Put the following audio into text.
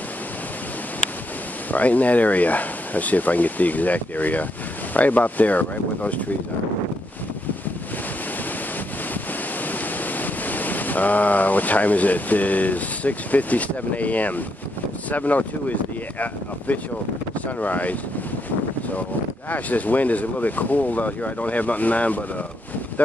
Right in that area. Let's see if I can get the exact area. Right about there, right where those trees are. What time is it? It is 6:57 a.m. 7:02 is the official sunrise. So, gosh, this wind is a little bit cold out here. I don't have nothing on but a